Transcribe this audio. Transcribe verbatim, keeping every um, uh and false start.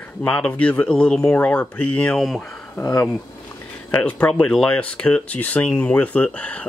Might have given it a little more R P M. Um, that was probably the last cuts you seen with it.